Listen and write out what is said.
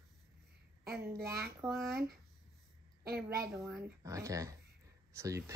And black one. And red one. Okay. So you pick.